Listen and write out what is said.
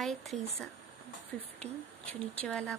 5 3 15, जो नीचे वाला।